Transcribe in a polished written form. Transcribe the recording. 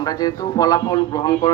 আমরা যেহেতু ফলাফল গ্রহণ করার।